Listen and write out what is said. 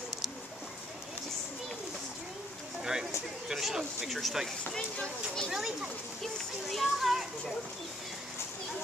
All right, finish it up. Make sure it's tight. Really tight.